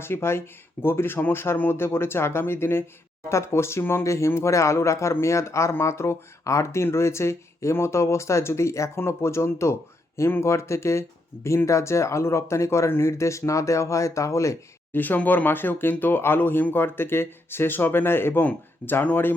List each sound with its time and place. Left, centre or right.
0.0 s speech: left
14.9 s speech: left